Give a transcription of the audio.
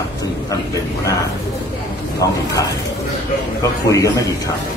ซึ่งท่านเป็นหัวหน้า ท้องถิ่นไทย ก็คุยกันไม่กี่คำ